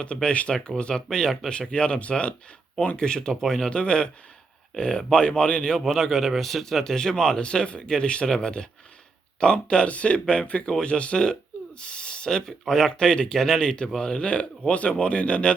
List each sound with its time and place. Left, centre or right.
0.0 s speech: left; by 1.4 s centre
1.5 s speech: left
3.0 s speech: left
3.4 s speech: centre
3.7 s speech: left
6.0 s speech: centre
6.9 s speech: centre
7.4 s speech: left
9.8 s speech: left
12.3 s speech: centre
14.0 s speech: left